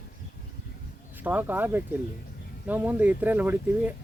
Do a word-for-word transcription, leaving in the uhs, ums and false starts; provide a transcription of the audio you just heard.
Stock ಆಗ್ಬೇಕಿಲ್ಲಿ. ನಾವು ಮುಂದೆ ಇತ್ರೆಯಲ್ಲಿ ಹೊಡಿತೀವಿ.